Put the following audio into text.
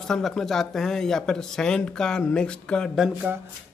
Option रखना चाहते हैं या फिर सेंड का, नेक्स्ट का, डन का।